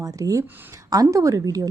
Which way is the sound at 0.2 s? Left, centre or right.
Right.